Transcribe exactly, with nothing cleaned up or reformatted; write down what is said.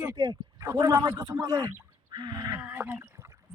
বড় মাছ।